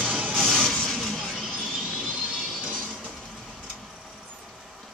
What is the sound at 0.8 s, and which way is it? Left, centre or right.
Vehicle, centre.